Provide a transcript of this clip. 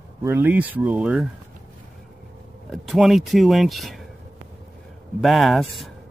Release ruler, a 22-inch bass.